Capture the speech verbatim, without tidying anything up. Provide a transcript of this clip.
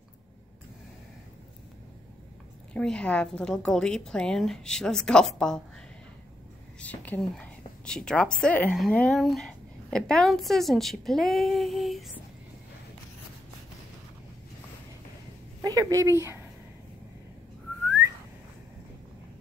Here we have little Goldie playing. She loves golf ball. She can, she drops it and then it bounces and she plays. Right here, baby.